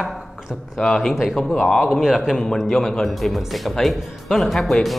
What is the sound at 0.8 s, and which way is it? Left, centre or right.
Speech, centre.